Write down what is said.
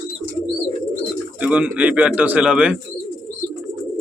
দেখুন, এই পেয়ারটাও সেল হবে।